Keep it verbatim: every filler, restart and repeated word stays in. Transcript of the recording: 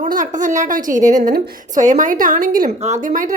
കൊണ്ട് നട്ടതല്ല കേട്ടോ ചീരേനെ. എന്നാലും സ്വയമായിട്ടാണെങ്കിലും ആദ്യമായിട്ട്.